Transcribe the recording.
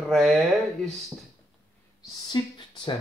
3 ist 17.